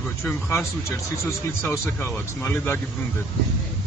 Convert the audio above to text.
ჩვენ მხარს ვუჭერთ სიცოცხლით სავსე ქალაქს, მალე დაგიბრუნდებით.